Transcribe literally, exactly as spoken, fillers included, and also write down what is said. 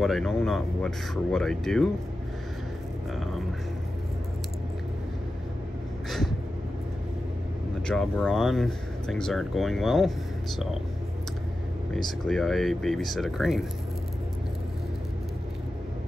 What I know, not what for what I do. Um, the job we're on, things aren't going well, so basically I babysit a crane.